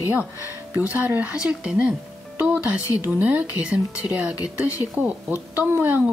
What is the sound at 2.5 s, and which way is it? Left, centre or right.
Speech, centre.